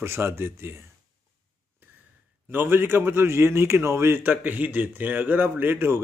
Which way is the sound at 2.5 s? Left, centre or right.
Right.